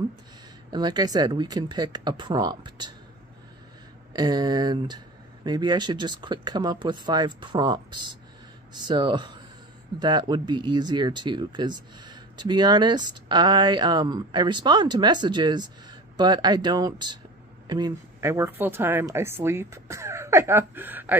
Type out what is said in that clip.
And like I said, we can pick a prompt. And maybe I should just quick come up with 5 prompts. So that would be easier too, because to be honest, I respond to messages, but I don't, I mean, I work full time, I sleep, I